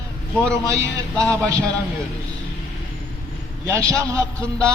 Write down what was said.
Korumayı daha başaramıyoruz. Yaşam hakkında.